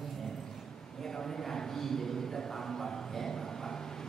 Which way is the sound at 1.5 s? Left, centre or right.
Centre.